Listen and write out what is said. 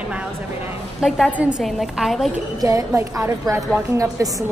Miles every day. Like, that's insane. Like, I like get like out of breath walking up the